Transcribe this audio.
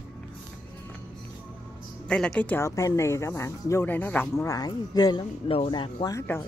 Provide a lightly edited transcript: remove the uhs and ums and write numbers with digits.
Đây là cái chợ Penny các bạn. Vô đây nó rộng rãi ghê lắm, đồ đạc quá trời.